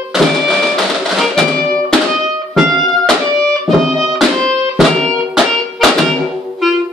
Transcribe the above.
(no speech)